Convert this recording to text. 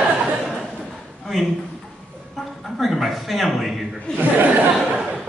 I mean, I'm bringing my family here.